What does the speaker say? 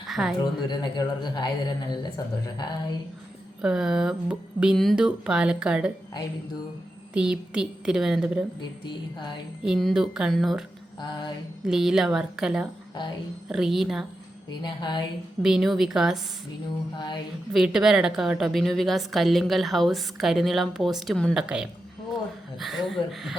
Hi. അത്രയും ദൂരെ നിന്നൊക്കെ ഉള്ളവർക്ക് ഹായ് തരാൻ നല്ല സന്തോഷം. Hi. Bindu Palakkad. Hi Bindu. Deepthi Thiruvananthapuram. Deepthi hi. Indu Kannur. Hi. Leela Varkala. Hi. Reena. Reena hi. Binu Vikas. Binu hi. വീട്ടുപേരടക്കം കേട്ടോ. Binu Vikas, Kallingal house, Karunilam post, Mundakayam. ഓ, എത്രയോ പേർ.